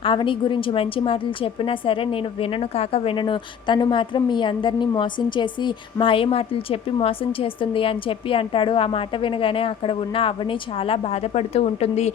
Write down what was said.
అవని గురించి మంచి మాటలు చెప్పినా సరే నేను వినను కాక వినను. తను మాత్రం మీ అందరినీ మోసం చేసి మాయ మాటలు చెప్పి మోసం చేస్తుంది అని చెప్పి అంటాడు. ఆ మాట వినగానే అక్కడ ఉన్న అవని చాలా బాధపడుతూ ఉంటుంది.